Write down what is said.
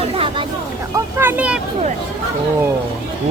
다 맛있어. 파인애플. 오.